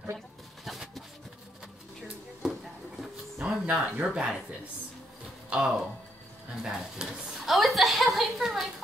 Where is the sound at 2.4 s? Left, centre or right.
Centre.